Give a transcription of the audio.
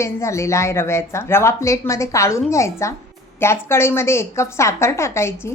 Change झालेला आहे रव्याचा. रवा प्लेटमध्ये काढून घ्यायचा. त्याच कढईमध्ये 1 कप साखर टाकायची.